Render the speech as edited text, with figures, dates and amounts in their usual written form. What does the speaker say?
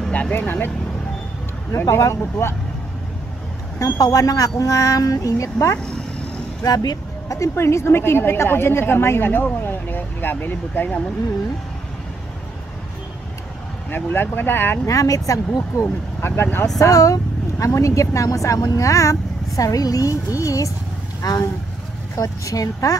Grabe, namit. Nang pawan. Butwa. Nang pawan ng ako nga init ba? Grabe. At in fairness, no, may kimpit ako dyan nga gamay. Ano, grabe, libutay namon. Nag-ulan pa nga daan. Namit sang buko. Agan out. So, amo ning gift namon sa amon nga sarili is ang kutsinta.